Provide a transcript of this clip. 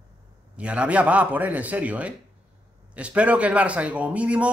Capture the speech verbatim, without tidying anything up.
Y Arabia va a por él, en serio, ¿eh? Espero que el Barça, que como mínimo